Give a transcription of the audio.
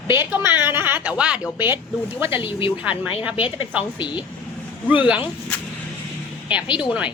เบสก็มานะคะ แต่ว่าเดี๋ยวเบสดูที่ว่าจะรีวิวทันไหมนะคะ เบสจะเป็นซองสี เหลือง แอบให้ดูหน่อย